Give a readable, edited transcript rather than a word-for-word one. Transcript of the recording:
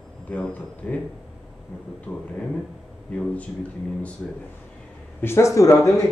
Delta T, dakle to vreme, i ovde će biti minus VD. I šta ste uradili?